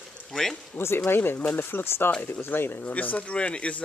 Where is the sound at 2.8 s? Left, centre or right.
Left.